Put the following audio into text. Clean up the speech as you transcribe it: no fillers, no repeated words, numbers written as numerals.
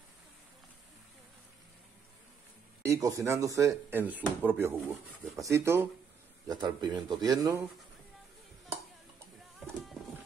Y cocinándose en su propio jugo. Despacito, ya está el pimiento tierno.